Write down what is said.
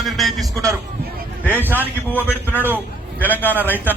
నిర్ణయం తీసుకున్నారు. దేశానికి బువ్వ పెడుతున్నాడు తెలంగాణ రైతన్న.